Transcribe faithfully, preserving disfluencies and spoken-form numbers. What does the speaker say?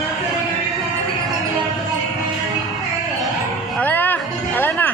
Elena, Elena.